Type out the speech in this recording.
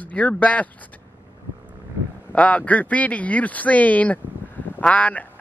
Your best graffiti you've seen on